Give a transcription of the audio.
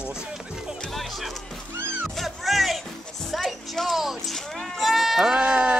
The brave St. George! Hooray!